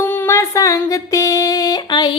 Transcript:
तुम्हा सांगते आई.